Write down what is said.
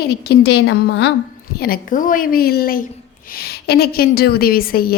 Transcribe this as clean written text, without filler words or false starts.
இருக்கின்றேன் அம்மா, எனக்கு ஓய்வு இல்லை. எனக்கென்று உதவி செய்ய.